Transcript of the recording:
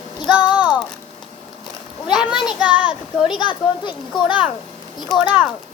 이거 우리 할머니가 그 별이가 저한테 이거랑 이거랑.